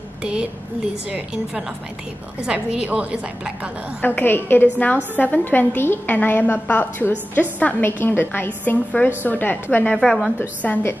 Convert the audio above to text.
Dead lizard in front of my table. It's like really old, it's like black color. Okay, it is now 7:20 and I am about to just start making the icing first so that whenever I want to send it